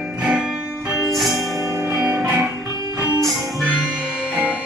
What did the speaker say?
(no speech)